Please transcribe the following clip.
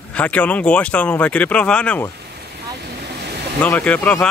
Raquel não gosta, ela não vai querer provar, né, amor? Não vai querer provar.